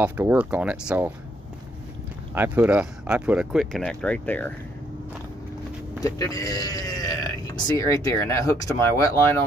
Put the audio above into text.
Off to work on it, so I put a quick connect right there. You can see it right there, and that hooks to my wetline on